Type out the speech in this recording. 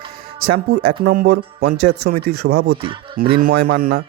শ্যামপুর ১ নম্বর পঞ্চায়েত সমিতির সভাপতি মৃন্ময় মান্না।